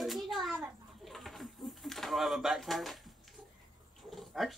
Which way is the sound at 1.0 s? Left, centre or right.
Centre.